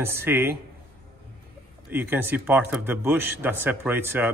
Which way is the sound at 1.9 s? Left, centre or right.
Centre.